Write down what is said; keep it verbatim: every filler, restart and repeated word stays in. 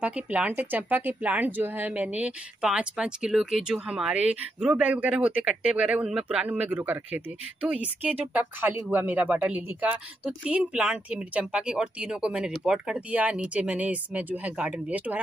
चंपा के प्लांट चंपा के प्लांट जो है मैंने पाँच पाँच किलो के जो हमारे ग्रो बैग वगैरह होते, कट्टे वगैरह, उनमें पुराने उनमें ग्रो कर रखे थे। तो इसके जो टब खाली हुआ मेरा वाटर लिली का, तो तीन प्लांट थे मेरे चंपा के और तीनों को मैंने रिपोर्ट कर दिया। नीचे मैंने इसमें जो है गार्डन वेस्ट भरा।